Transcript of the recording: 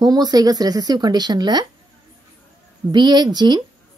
Homozygous recessive கண்டிஷனில் BA gene.